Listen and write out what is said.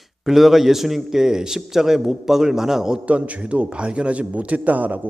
빌라도가 예수님께 십자가에 못 박을 만한 어떤 죄도 발견하지 못했다라고.